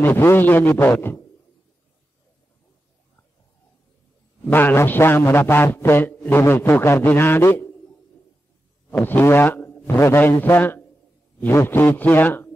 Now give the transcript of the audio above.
Figli e nipoti. Ma lasciamo da parte le virtù cardinali, ossia prudenza, giustizia,